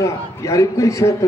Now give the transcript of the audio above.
ꯌꯥꯔꯤꯕꯈꯩ ꯁꯣꯛꯇ꯫